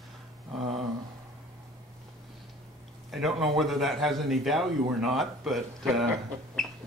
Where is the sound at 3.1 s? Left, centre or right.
Centre.